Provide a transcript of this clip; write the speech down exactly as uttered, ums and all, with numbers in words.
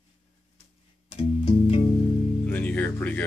And then you hear it pretty good.